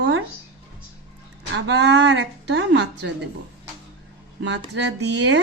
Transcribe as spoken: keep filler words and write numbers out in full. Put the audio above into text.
আবার একটা মাত্রা দেব। মাত্রা দিয়ে।